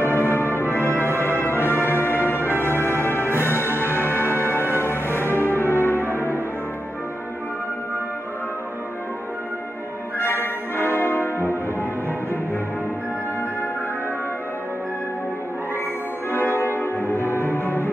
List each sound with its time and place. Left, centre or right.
0.0 s music: left
10.1 s music: left
16.3 s music: left